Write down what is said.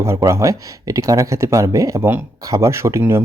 ব্যবহার করা হয়, এটি কারা খেতে পারবে এবং খাবার সঠিক নিয়ম।